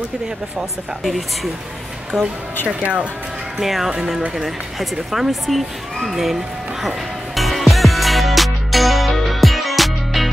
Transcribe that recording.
Look at, they have the fall stuff out. Ready to go check out now, and then we're gonna head to the pharmacy and then home.